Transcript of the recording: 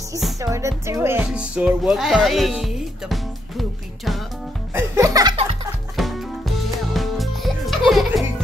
She sort of threw it. She sort what I cartilage? eat the poopy top.